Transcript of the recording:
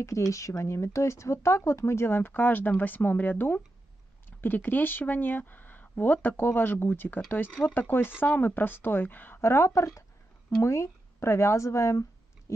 Перекрещиваниями. То есть вот так вот мы делаем в каждом восьмом ряду перекрещивание вот такого жгутика. То есть вот такой самый простой раппорт мы провязываем.